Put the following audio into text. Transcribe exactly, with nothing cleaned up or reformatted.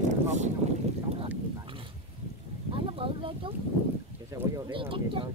Ở nó bự ghê chú. Thì sao bỏ vô để hôm về cho.